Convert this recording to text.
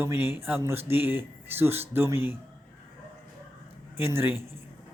Domini, Agnus Dei, Jesus Domini, Henry.